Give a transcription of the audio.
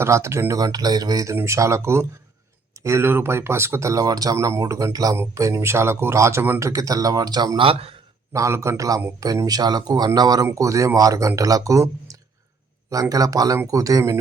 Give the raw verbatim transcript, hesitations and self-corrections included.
రాత్రి రెండు గంటల ఇరవై ఐదు నిమిషాలకు, ఏలూరు బైపాస్కు తెల్లవారుజామున మూడు గంటల ముప్పై నిమిషాలకు, రాజమండ్రికి తెల్లవారుజామున నాలుగు గంటల ముప్పై నిమిషాలకు, అన్నవరంకు ఉదయం ఆరు గంటలకు, లంకెలపాలెంకు ఉదయం.